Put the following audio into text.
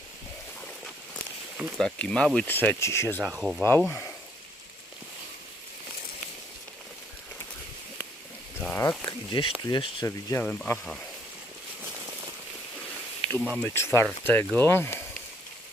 Tu taki mały trzeci się zachował. Tak, gdzieś tu jeszcze widziałem, aha. Tu mamy czwartego.